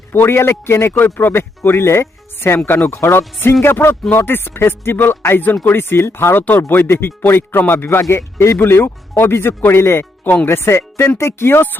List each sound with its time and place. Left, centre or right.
0.1 s a man's voice: left